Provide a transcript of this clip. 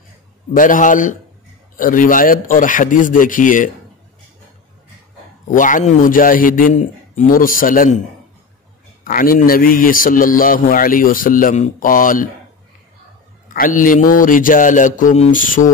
बहरहाल रिवायत और हदीस देखिए। वअन मुजाहिदिन मुरसलन अनिन नबी सल्लल्लाहु अलैहि वसल्लम क़ाल अल्लिमू रिजालकुम।